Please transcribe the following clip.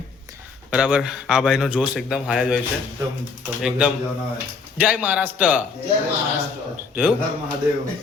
બરાબર, આ ભાઈનો જોશ એકદમ હાઈ જ હોય છે. એકદમ. જય મહારાષ્ટ્ર. જોયું? હર મહાદેવ.